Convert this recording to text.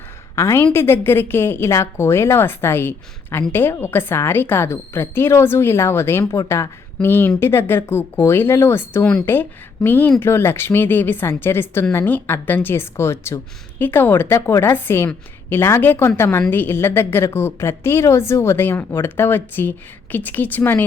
ఆ ఇంటి దగ్గరికే ఇలా కోయల వస్తాయి. అంటే ఒకసారి కాదు, ప్రతిరోజు ఇలా ఉదయం పూట మీ ఇంటి దగ్గరకు కోయిలలు వస్తూ ఉంటే మీ ఇంట్లో లక్ష్మీదేవి సంచరిస్తుందని అర్థం చేసుకోవచ్చు. ఇక ఉడత కూడా సేమ్ ఇలాగే కొంతమంది ఇళ్ళ దగ్గరకు ప్రతిరోజు ఉదయం ఉడత వచ్చి కిచకిచమని.